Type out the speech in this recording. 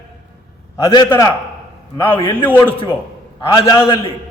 ಅದೇ ಥರ ನಾವು ಎಲ್ಲಿ ಓಡಿಸ್ತೀವೋ ಆ ಜಾಗದಲ್ಲಿ.